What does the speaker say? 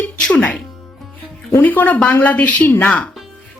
কিচ্ছু নাই। উনি কোনো বাংলাদেশি না।